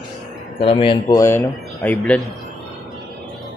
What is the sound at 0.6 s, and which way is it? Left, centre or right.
Speech, left.